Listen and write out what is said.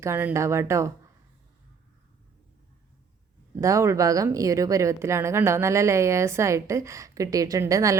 ഉണ്ടാവുക കേട്ടോ. ഇതാ ഉൾഭാഗം ഈ ഒരു പരുവത്തിലാണ് കണ്ടോ, നല്ല ലെയേഴ്സായിട്ട് കിട്ടിയിട്ടുണ്ട്. നല്ല.